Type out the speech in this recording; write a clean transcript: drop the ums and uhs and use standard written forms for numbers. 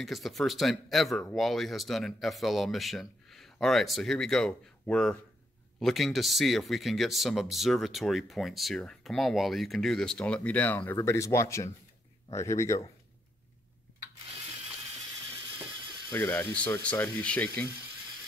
Think it's the first time ever Wally has done an FLL mission. All right, so here we go. We're looking to see if we can get some observatory points here. Come on, Wally, you can do this. Don't let me down. Everybody's watching. All right, here we go. Look at that. He's so excited. He's shaking.